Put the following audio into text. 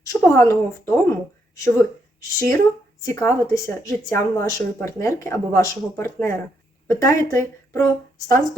Що поганого в тому, що ви щиро цікавитеся життям вашої партнерки або вашого партнера, питаєте про стан